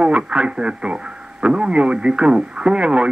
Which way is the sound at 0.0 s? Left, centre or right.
Right.